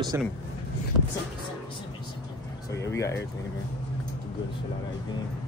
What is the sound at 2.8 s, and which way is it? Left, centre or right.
Speech, centre.